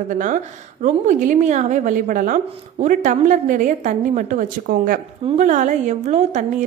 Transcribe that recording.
ரொம்ப எளிமையாகவே வழிபடலாம். ஒரு டம்ளர் நிறைய தண்ணி மட்டும் வச்சுக்கோங்க. உங்களால் எவ்வளோ தண்ணி